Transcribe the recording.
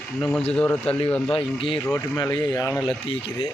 இன்னும் கொஞ்சம் தூரம் தள்ளி வந்தால் இங்கேயும் ரோட்டு மேலேயே யானை லத்தி இருக்குது.